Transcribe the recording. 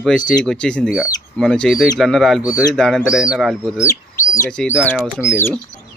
స్టేజ్కి వచ్చేసింది. ఇక మన చేతితో ఇట్లన్నా రాలిపోతుంది, దానంతట ఏదైనా రాలిపోతుంది, ఇంకా చేతితో అనే అవసరం లేదు.